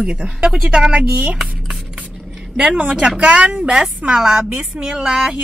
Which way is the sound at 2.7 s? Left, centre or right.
Right.